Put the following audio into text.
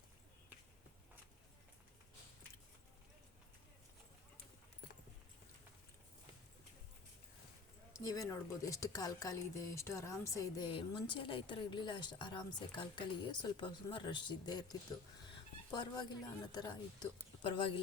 ನೀವೇ ನೋಡ್ಬೋದು ಎಷ್ಟು ಖಾಲಿ ಖಾಲಿ ಇದೆ, ಎಷ್ಟು ಆರಾಮ್ಸೆ ಇದೆ. ಮುಂಚೆ ಎಲ್ಲ ಈ ಥರ ಇರಲಿಲ್ಲ, ಅಷ್ಟು ಆರಾಮ್ಸೆ ಖಾಲಿ ಖಾಲಿ, ಸ್ವಲ್ಪ ಸುಮಾರು ರಶ್ ಇದ್ದೇ ಇರ್ತಿತ್ತು. ಪರವಾಗಿಲ್ಲ ಅನ್ನೋ ಥರ ಇತ್ತು, ಪರವಾಗಿಲ್ಲ.